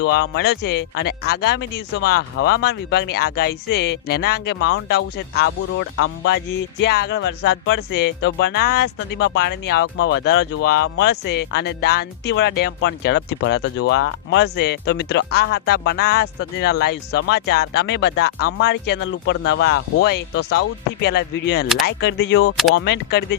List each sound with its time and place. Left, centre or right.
0.0 s speech: left